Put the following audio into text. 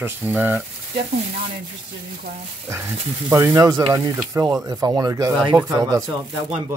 Interested in that. Definitely not interested in Cloud. But he knows that I need to fill it if I want to get a book filled. That one book.